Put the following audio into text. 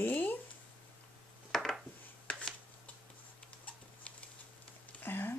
And